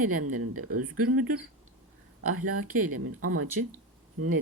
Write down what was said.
Eylemlerinde özgür müdür? Ahlaki eylemin amacı nedir?